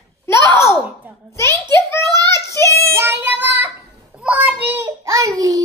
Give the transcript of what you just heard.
No! Thank you for watching!